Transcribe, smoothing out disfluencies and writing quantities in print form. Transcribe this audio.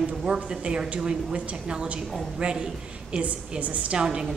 The work that they are doing with technology already is astounding.